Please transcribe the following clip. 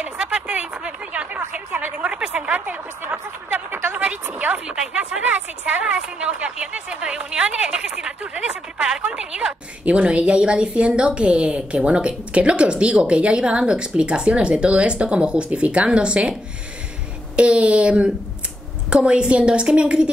En esta parte de influencer yo no tengo agencia, no tengo representante, lo gestionamos absolutamente todo Marich y yo. Flipáis las horas echadas en negociaciones, en reuniones, en gestionar tus redes, en preparar contenido. Y bueno, ella iba diciendo que bueno, que es lo que os digo, que ella iba dando explicaciones de todo esto, como justificándose, como diciendo, es que me han criticado.